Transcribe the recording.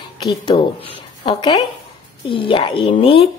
Gitu. Oke? Iya, ini.